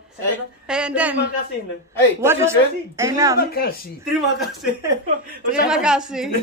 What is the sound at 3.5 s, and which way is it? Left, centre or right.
Speech, left.